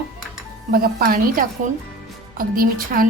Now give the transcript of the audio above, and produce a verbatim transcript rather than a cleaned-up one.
बघा, पाणी टाकून अगदी मी छान.